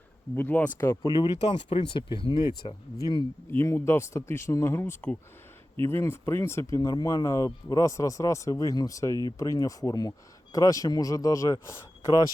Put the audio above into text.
Будь ласка, поліуретан, в принципі, гнеться. Він йому дав статичну нагрузку, і він, в принципі, нормально раз, раз, раз і вигнувся і прийняв форму. Краще, може, навіть краще.